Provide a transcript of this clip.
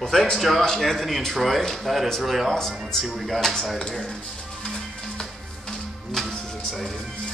Well, thanks, Josh, Anthony, and Troy. That is really awesome. Let's see what we got inside here. Ooh, this is exciting.